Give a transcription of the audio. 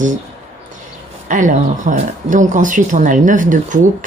Alors, donc ensuite on a le 9 de coupe.